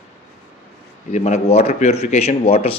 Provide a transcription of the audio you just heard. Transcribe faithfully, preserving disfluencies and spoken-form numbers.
ఇది మనకు water purification, water.